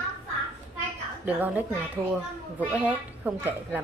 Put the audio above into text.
Đừng onyx là thua, vữa hết, không thể làm.